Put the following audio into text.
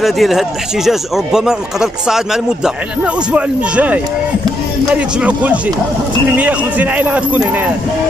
ديال هذا الاحتجاج ربما نقدر تصاعد مع المدة. ما الأسبوع الجاي غادي تجمعوا كل شيء، 850 عائلة غتكون هنا.